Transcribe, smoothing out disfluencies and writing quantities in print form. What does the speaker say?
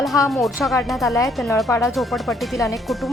हा मोर्चा काढण्यात आला आहे. तर नळपाडा झोपडपट्टीतील अनेक कुटुंब.